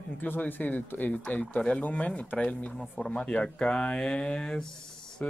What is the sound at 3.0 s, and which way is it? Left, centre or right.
Speech, centre.